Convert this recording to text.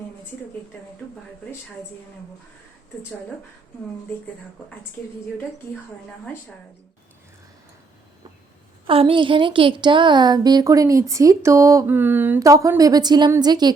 এনেছি, তো কেকটা আমি একটু বার করে সাজিয়ে নেব। তো চলো দেখতে থাকো আজকের ভিডিওটা কি হয় না হয় সারাদিন। আমি এখানে কেকটা বের করে নিচ্ছি। তো তখন ভেবেছিলাম যে কেক।